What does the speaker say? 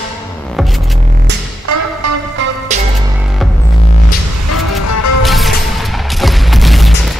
(no speech)